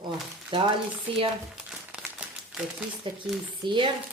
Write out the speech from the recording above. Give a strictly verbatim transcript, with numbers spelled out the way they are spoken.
О, далі сир. Якийсь такий сир.